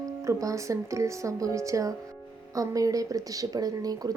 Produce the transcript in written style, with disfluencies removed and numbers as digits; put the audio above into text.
കൃപാസനത്തിൽ സംഭവിച്ച അമ്മയുടെ പ്രത്യക്ഷപ്പെടലിനെ കുറിച്ച്.